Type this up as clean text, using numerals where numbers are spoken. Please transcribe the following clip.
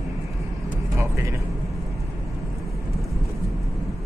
Okay na.